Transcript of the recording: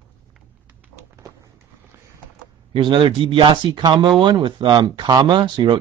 Here's another DiBiase combo one with comma. So he wrote